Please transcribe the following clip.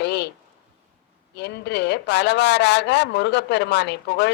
என்று பலவாறாக முருகப்பெருமானை புகழ்.